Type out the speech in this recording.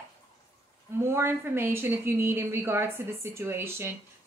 More information if you need in regards to the situation.